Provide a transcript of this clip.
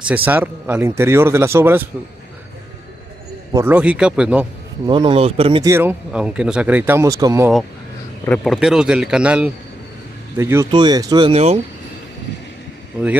Accesar al interior de las obras. Por lógica, pues no nos los permitieron, aunque nos acreditamos como reporteros del canal de YouTube de Estudios Neón. Nos dijeron